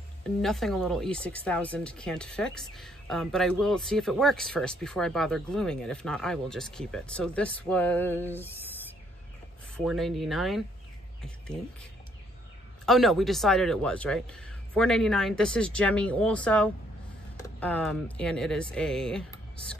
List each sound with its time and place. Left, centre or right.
0.4 s speech: centre
9.8 s speech: centre
12.8 s speech: centre
19.3 s a sound: centre